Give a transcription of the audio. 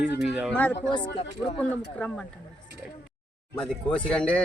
మాది కోసిగి ఉరుకుంద ముక్కు రమ్మంటున్నారు. మాది కోసిగండి.